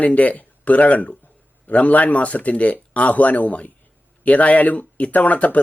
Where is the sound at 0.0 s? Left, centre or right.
Left.